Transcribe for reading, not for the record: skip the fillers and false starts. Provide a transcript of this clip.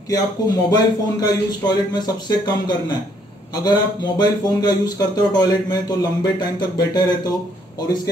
कि आपको mobile phone का यूज़ टॉयलेट में सबसे कम करना है। अगर आप मोबाइल फ़ोन का यूज़ करते हो टॉयलेट में तो लंबे टाइम तक बैठे रहते हो और इसके।